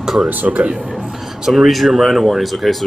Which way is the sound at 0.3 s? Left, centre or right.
Right.